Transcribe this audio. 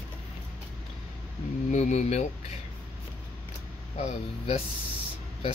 Moo Moo Milk. Vespa.